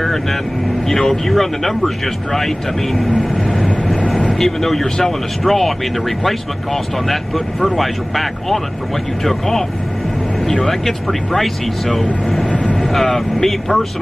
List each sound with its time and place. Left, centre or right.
0.0 s speech: centre
3.2 s speech: left
3.6 s vehicle: centre
4.3 s speech: centre
12.4 s speech: left
12.7 s speech: centre